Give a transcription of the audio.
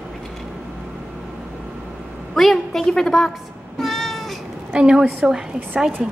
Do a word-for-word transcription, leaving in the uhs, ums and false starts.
Liam, thank you for the box. I know, it's so exciting.